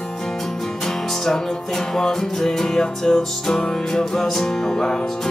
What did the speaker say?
I'm starting to think one day I'll tell the story of us, how I was.